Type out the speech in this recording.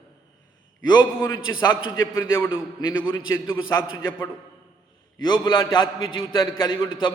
యోబు గురించి సాక్ష్యం చెప్పిన దేవుడు నిన్ను గురించి ఎందుకు సాక్ష్యం చెప్పడు? యోబు లాంటి ఆత్మీయ జీవితాన్ని కలిగి ఉండి.